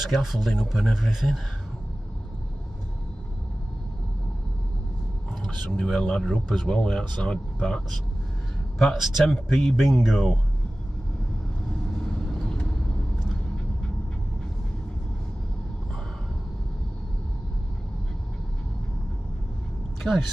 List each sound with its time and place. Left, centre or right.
0.1 s speech: centre
5.7 s speech: centre
20.1 s speech: centre